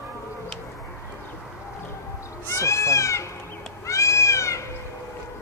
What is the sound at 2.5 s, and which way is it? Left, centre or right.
Cat, left.